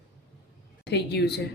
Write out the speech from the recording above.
થઈ ગયું છે.